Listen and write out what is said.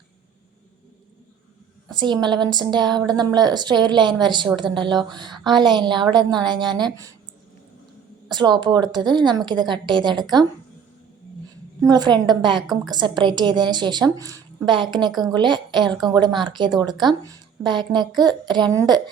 Seam അലവൻസിന്റെ അവിടെ നമ്മൾ stray ഒരു ലൈൻ വരച്ച് കൊടുത്തിട്ടുണ്ടല്ലോ, ആ ലൈനിൽ അവിടെ നിന്നാണ് ഞാൻ സ്ലോപ്പ് കൊടുത്തത്. നമുക്കിത് കട്ട് ചെയ്തെടുക്കാം. നമ്മൾ ഫ്രണ്ടും ബാക്കും സെപ്പറേറ്റ് ചെയ്തതിന് ശേഷം ബാക്ക് നെക്കും കൂടെ ഇറക്കം കൂടി മാർക്ക് ചെയ്ത് കൊടുക്കാം. Back neck 2.